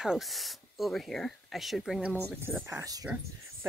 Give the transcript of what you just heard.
House over here. I should bring them over to the pasture.